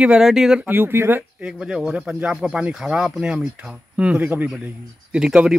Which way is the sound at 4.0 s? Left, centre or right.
Centre.